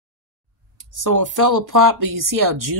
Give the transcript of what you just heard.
So it fell apart, but you see how juicy.